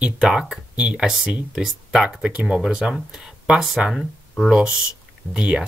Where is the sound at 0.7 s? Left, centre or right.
Right.